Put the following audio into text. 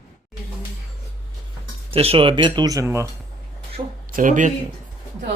Це що, обід, ужин, ма? Що? Це обід? Да.